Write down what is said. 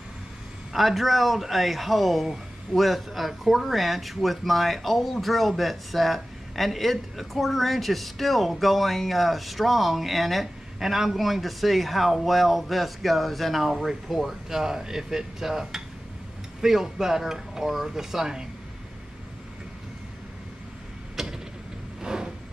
I drilled a hole with a 1/4 inch with my old drill bit set, and a 1/4 inch is still going strong in it, and I'm going to see how well this goes, and I'll report if it feels better or the same.